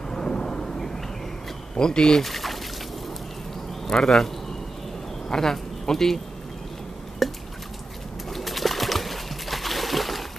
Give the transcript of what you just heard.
Ponti. Varda. Varda, Ponti.